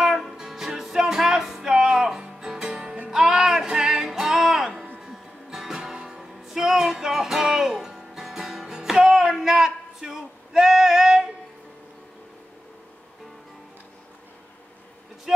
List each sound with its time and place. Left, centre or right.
0.0 s music: centre
15.3 s vehicle: centre